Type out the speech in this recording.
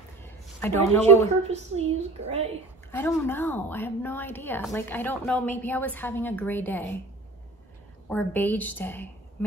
I don't know what Why did you purposely use gray? I don't know. I have no idea. Like, I don't know. Maybe I was having a gray day or a beige day.